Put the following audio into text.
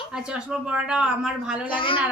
আর চশমা পরাটাও আমার ভালো লাগে না।